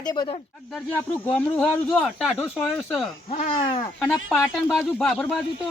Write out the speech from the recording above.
દે બધા. દરજી, આપણું ગોમડું હારું જો ટાઢો સોયો છે. હા. અને પાટણ બાજુ, ભાભર બાજુ તો.